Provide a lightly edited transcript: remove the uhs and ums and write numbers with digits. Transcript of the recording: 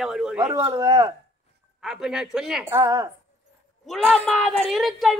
வருவாளுவ. அப்ப நான் சொன்னேன், குலமாதர் இருக்க.